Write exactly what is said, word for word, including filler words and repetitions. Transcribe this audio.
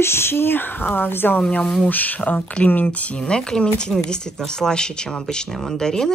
Взял у меня муж клементины. Клементины действительно слаще, чем обычные мандарины.